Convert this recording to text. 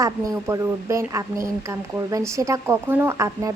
আপনি উপরে উঠবেন, আপনি ইনকাম করবেন, সেটা কখনো আপনার।